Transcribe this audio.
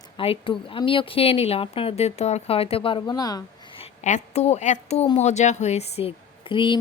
আর একটু আমিও খেয়ে নিলাম, আপনাদের তো আর খাওয়াইতে পারবো না। এত এত মজা হয়েছে ক্রিম।